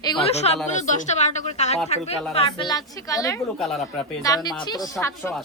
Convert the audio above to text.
এগুলো সবগুলো 10টা 12টা করে কালার থাকবে। পার্পল আছে কালার, অনেকগুলো কালার আপনারা পেয়ে যাবেন মাত্র 700।